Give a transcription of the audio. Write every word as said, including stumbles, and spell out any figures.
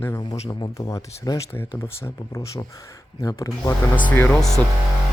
Ними можна монтуватись. Решта я тебе все попрошу е, придбати на свій розсуд.